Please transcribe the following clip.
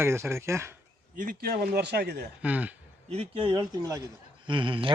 ಆಗಿದೆ ಸರ್ ಇದಕ್ಕೆ? ಇದಕ್ಕೆ 1 ವರ್ಷ ಆಗಿದೆ. ಇದಕ್ಕೆ 7 ತಿಂಗಳಾಗಿದೆ. ಹ್ಞೂ ಹ್ಞೂ.